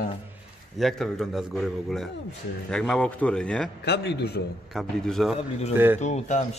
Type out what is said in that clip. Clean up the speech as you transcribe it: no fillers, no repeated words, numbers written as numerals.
Jak to wygląda z góry w ogóle? Dobrze. Jak mało który, nie? Kabli dużo. Kabli dużo. Kabli dużo, Ty. Tu, tam,